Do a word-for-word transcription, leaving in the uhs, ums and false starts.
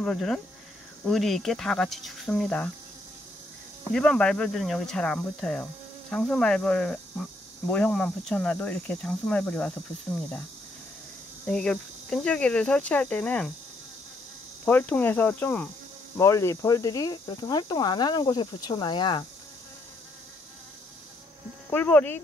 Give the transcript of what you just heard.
벌들은 의리 있게 다 같이 죽습니다. 일반 말벌들은 여기 잘 안 붙어요. 장수말벌 모형만 붙여놔도 이렇게 장수말벌이 와서 붙습니다. 이게 끈질기를 설치할 때는 벌통에서 좀 멀리 벌들이 이렇게 활동 안 하는 곳에 붙여놔야 꿀벌이.